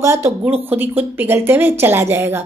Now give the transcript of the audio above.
तो गुड़ खुद ही खुद पिघलते हुए चला जाएगा।